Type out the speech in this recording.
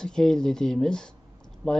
Scale dediğimiz.